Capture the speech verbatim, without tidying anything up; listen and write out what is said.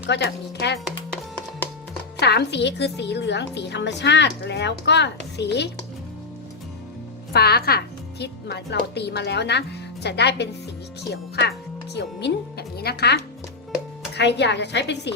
ก็จะมีแค่ สามสีคือสีเหลืองสีธรรมชาติแล้วก็สี ฟ้าค่ะ ที่มาเราตีมาแล้วนะ จะได้เป็นสีเขียวค่ะ เขียวมิ้นท์แบบนี้นะคะ ใครอยากจะใช้เป็นสี